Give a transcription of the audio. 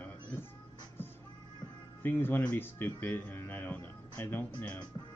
Things want to be stupid, and I don't know. I don't know.